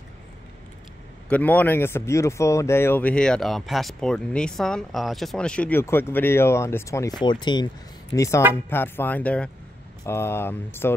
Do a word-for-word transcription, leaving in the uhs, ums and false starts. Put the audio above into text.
Good morning. It's a beautiful day over here at um, Passport Nissan. I uh, just want to shoot you a quick video on this twenty fourteen Nissan Pathfinder. Um, so.